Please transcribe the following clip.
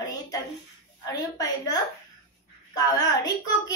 आणि पहिलं कावळा आणि कोकिळा.